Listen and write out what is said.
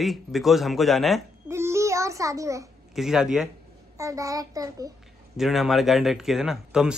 Because हमको जाना है दिल्ली और शादी में। किसकी शादी है? डायरेक्टर की, जिन्होंने हमारे गाने डायरेक्ट किए थे ना। तो हम।